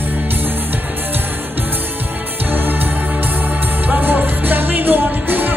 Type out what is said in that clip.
Vamos camino a ninguna.